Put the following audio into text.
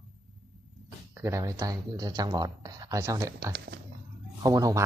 คืออะไรวะเนี่ย Jamboard อะไรช่างเถอะไปข้อมูลของ